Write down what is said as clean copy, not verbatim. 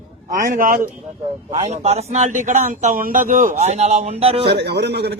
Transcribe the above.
ఆయన కాదు. ఆయన పర్సనాలిటీ కూడా అంత ఉండదు, ఆయన అలా ఉండరు. సరే, ఎవరైనా కనుక.